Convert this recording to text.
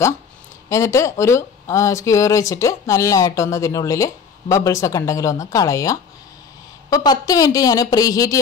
എന്നിട്ട് ഒരു സ്ക്യൂർ വെച്ചിട്ട് നല്ലതായിട്ടൊന്ന് ഇതിനുള്ളിൽ ബബിൾസൊക്കെ ഉണ്ടെങ്കിൽ ഒന്ന് കളയുക. ഇപ്പോൾ 10 മിനിറ്റ് ഞാൻ പ്രീ ഹീറ്റ്.